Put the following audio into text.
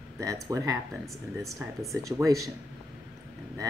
That's what happens in this type of situation. And